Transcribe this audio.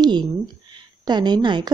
หญิง แต่ไหนๆก็